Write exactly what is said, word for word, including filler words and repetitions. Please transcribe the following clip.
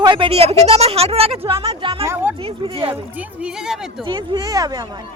হয়ে বেরিয়ে যাবে, কিন্তু আমার হাঁটুর আগে জামা জামা জিন্স ভিজে যাবে। জিন্স ভিজে যাবে তো। জিন্স ভিজে যাবে আমার।